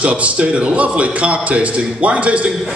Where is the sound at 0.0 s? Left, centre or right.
Right.